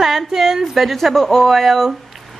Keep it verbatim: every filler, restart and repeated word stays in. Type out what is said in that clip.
Plantains, vegetable oil,